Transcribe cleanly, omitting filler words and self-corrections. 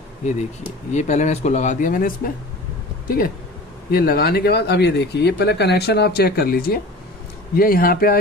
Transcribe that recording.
ये देखिए, ये पहले मैं इसको लगा दिया मैंने इसमें, ठीक है। ये लगाने के बाद अब ये देखिए, ये पहले कनेक्शन आप चेक कर लीजिए, ये यहाँ पे आ